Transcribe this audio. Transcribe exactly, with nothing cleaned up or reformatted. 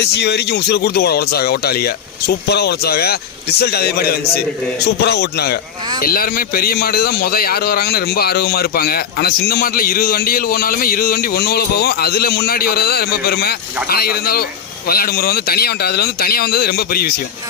கடைசி வரைக்கும் உசுரை கொடுத்து உ- உழைச்சாங்க ஓட்டாளிங்க. சூப்பராக உழைச்சாங்க. ரிசல்ட் அதே மாதிரி வந்துச்சு. சூப்பராக ஓட்டுனாங்க. எல்லாருமே பெரிய மாடு தான் முத யார் வராங்கன்னு ரொம்ப ஆர்வமாக இருப்பாங்க. ஆனால் சின்ன மாட்டில் இருபது வண்டிகள் போனாலுமே இருபது வண்டி ஒன்று போல போகும். அதில் முன்னாடி வர்றது தான் ரொம்ப பெருமை. ஆனால் இருந்தாலும் வல்லநாடு முறை வந்து தனியாக வந்துட்டு அதில் வந்து தனியாக வந்தது ரொம்ப பெரிய விஷயம்.